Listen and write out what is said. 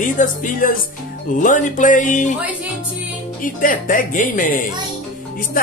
Queridas filhas Lani Play. Oi, gente. E Teté Gamer. Está